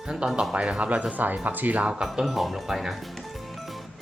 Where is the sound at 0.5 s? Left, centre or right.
Right.